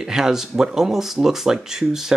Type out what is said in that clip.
It has what almost looks like two separate